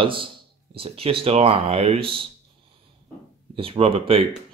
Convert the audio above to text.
Is it just allows this rubber boot.